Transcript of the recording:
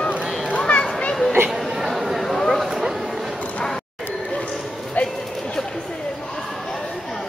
Ich hab diese.